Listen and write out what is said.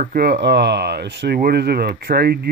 Let's see, what is it, a trade